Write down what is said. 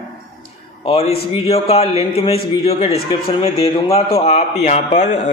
और इस वीडियो का लिंक मैं इस वीडियो के डिस्क्रिप्शन में दे दूंगा, तो आप यहां पर